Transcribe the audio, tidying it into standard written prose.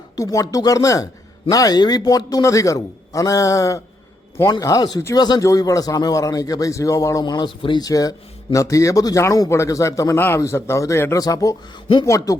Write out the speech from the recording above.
તું પહોંચતું કર ને. ના, એવી પહોંચતું નથી કરવું. અને ફોન, હા, સિચ્યુએશન જોવી પડે સામેવાળાને કે ભાઈ, સેવાવાળો માણસ ફ્રી છે, નથી, એ બધું જાણવું પડે કે સાહેબ, તમે ના આવી શકતા હોય તો એડ્રેસ આપો, હું પહોંચતું.